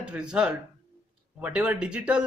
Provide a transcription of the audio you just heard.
Result, whatever digital.